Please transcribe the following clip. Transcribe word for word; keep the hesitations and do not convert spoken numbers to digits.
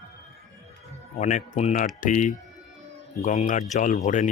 অনেক পুণ্যার্থী গঙ্গার জল ভরে।